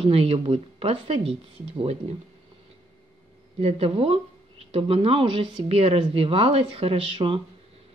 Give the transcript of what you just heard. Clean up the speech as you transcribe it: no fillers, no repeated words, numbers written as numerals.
Нужно ее будет посадить сегодня. Для того, чтобы она уже себе развивалась хорошо.